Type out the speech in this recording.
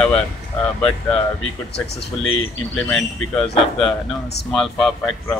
But we could successfully implement because of the small form factor.